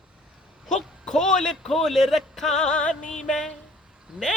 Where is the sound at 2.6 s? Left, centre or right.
Left.